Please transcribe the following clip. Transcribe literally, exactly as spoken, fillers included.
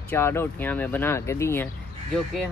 चार रोटियां हमें बना के दी हैं, जो कि।